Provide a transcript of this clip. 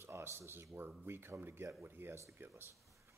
Us. This is where we come to get what he has to give us.